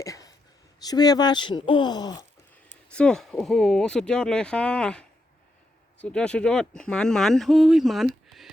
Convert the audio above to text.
Schwer waschen. โอ้ so โอ้โห สุดยอดเลยค่ะ สุดยอด สุดยอดหมานหมานเฮ้ยหมาน。